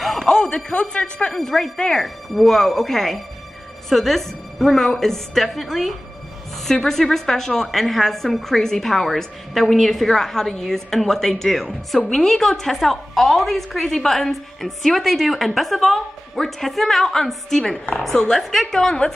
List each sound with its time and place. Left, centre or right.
0.0 s a sound: centre
0.3 s speech: centre
1.3 s a woman's voice: centre